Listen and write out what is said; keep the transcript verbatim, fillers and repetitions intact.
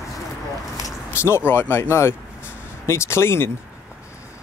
It's not right, mate, no. Needs cleaning.